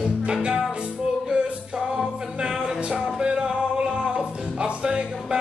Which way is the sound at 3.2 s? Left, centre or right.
Right.